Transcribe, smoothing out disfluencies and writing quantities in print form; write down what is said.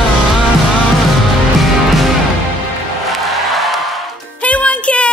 Hey, One Kid!